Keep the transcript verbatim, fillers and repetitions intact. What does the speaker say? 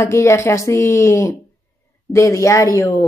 Maquillaje así de diario.